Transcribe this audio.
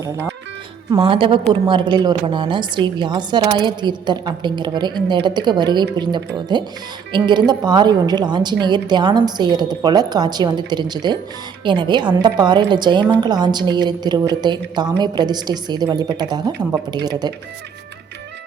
சொல்லலாம். மாதவ குருமார்களில் ஒருவனான ஸ்ரீ வியாசராய தீர்த்தர் அப்படிங்கிறவர் இந்த இடத்துக்கு வருகை புரிந்த போது இங்கிருந்த பாறை ஒன்றில் ஆஞ்சநேயர் தியானம் செய்கிறது போல காட்சி வந்து தெரிஞ்சுது. எனவே அந்த பாறையில் ஜெயமங்கல ஆஞ்சநேயரின் திருவுருத்தை தாமே பிரதிஷ்டை செய்து வழிபட்டதாக நம்பப்படுகிறது.